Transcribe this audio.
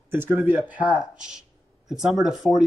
It's going to be a patch. It's numbered to 40.